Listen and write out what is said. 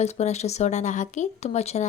ಸ್ಪೂನಷ್ಟು ಸೋಡಾನ ಹಾಕಿ ತುಂಬ ಚೆನ್ನಾಗಿ.